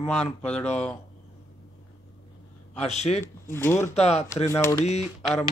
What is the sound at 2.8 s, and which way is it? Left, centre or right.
Speech, left.